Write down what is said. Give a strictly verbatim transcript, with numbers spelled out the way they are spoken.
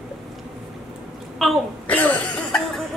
Oh, ew.